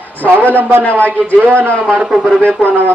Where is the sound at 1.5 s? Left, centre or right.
Left.